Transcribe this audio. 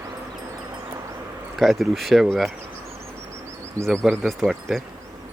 काय दृश्य आहे बघा, जबरदस्त वाटतंय.